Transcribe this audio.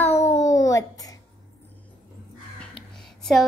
Laut. So